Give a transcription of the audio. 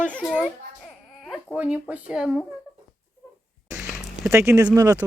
Що? Коні посємо. Я так і не змила ту.